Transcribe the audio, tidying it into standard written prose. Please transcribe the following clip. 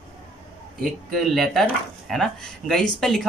एक लेटर है ना गाइस, इस पे लिखा।